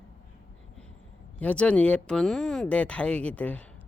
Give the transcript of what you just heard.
여전히 예쁜 내 다육이들.